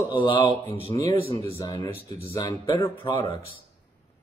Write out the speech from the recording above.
Allow engineers and designers to design better products.